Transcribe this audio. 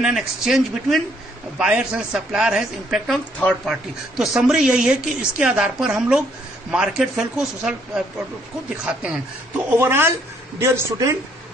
An exchange between buyers and supplier has impact on third party. तो summary यही है कि इसके आधार पर हम लोग मार्केट फेल को, सोशल को दिखाते हैं। तो overall dear student,